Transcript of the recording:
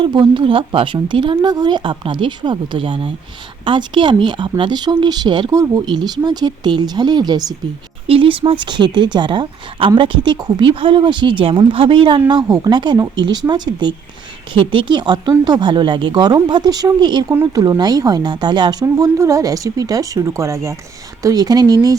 বন্ধুরা, বাসন্তী রান্নাঘরে আপনাদের স্বাগত জানাই। আজকে আমি আপনাদের সঙ্গে শেয়ার করব ইলিশ মাছের তেল ঝালের রেসিপি। ইলিশ মাছ খেতে যারা আমরা খেতে খুবই ভালোবাসি, যেমনভাবেই রান্না হোক না কেন ইলিশ মাছ খেতে কি অত্যন্ত ভালো লাগে। গরম ভাতের সঙ্গে এর কোনো তুলনাই হয় না। তাহলে আসুন বন্ধুরা, রেসিপিটা শুরু করা যাক। তো এখানে নিয়ে।